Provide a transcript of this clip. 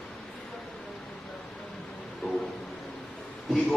तो ठीक।